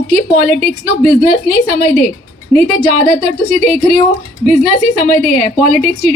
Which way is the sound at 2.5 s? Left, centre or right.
Centre.